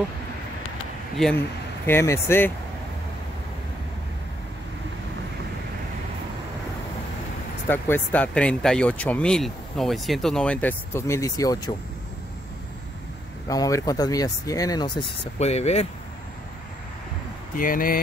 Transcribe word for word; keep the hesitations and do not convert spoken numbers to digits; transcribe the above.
G M C. Esta cuesta treinta y ocho mil novecientos noventa, es dos mil dieciocho. Vamos a ver cuántas millas tiene, no sé si se puede ver. Tiene